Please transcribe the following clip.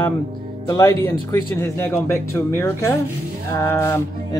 The lady in question has now gone back to America. In